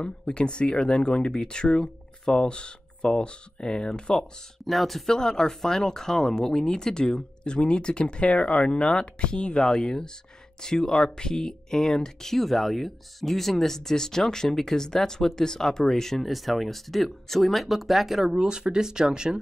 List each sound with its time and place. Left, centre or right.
0.0 s speech: left
4.6 s speech: centre
5.1 s speech: centre
9.8 s speech: centre